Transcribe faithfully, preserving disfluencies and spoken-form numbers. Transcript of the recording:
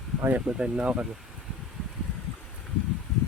અહીંયા બધા નાવાનું.